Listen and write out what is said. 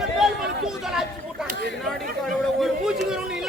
மேல் மேல தூக்குதல அடிச்சு போட்டான். என்னடி கடவுளே, ஒரு மூச்சுக்கு ஒண்ணு.